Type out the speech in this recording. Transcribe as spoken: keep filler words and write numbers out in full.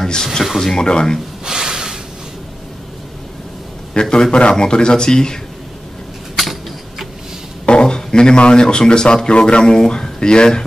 S předchozím modelem. Jak to vypadá v motorizacích? O minimálně osmdesát kilogramů je.